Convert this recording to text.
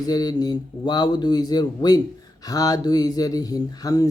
জের নিন, ওয়াও দুই জের উইন, হা দুই জের হিন।